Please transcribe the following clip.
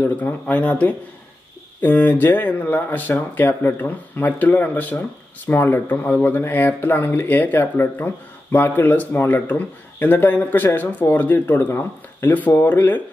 കൊടുക്കണം. അതിനകത്ത് ജെ എന്നുള്ള അക്ഷരം ക്യാപ് ലെറ്ററും മറ്റുള്ള രണ്ടക്ഷരം സ്മോൾ ലെറ്ററും, അതുപോലെ തന്നെ എയർടെൽ ആണെങ്കിൽ എ ക്യാപ് ലെറ്ററും ബാക്കിയുള്ളത് സ്മോൾ ലെറ്ററും. എന്നിട്ട് അതിനൊക്കെ ശേഷം 4G ഇട്ട് കൊടുക്കണം. അതിൽ 4-ൽ